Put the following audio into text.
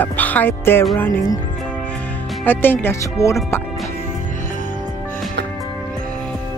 A pipe there running. I think that's water pipe.